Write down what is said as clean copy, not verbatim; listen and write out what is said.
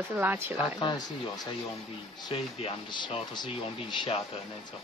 是拉起来。他刚才是有在用力，所以量的时候都是用力下的那种。